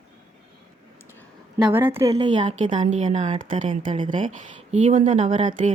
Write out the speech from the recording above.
ನವರಾತ್ರಿಯಲ್ಲೇ ಯಾಕೆ ದಾಂಡಿಯಾನ ಆಡ್ತಾರೆ ಅಂತ ಹೇಳಿದರೆ, ಈ ಒಂದು ನವರಾತ್ರಿ.